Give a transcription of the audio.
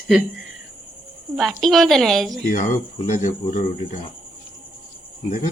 বাটি মতন হয়েছে। কিভাবে ফুলেছে পুরো রুটিটা দেখো।